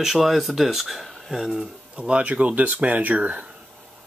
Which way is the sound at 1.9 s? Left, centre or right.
Right.